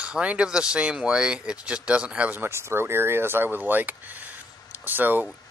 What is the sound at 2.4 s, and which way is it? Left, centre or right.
A man's voice, right.